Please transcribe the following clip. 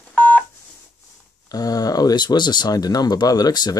Oh, this was assigned a number by the looks of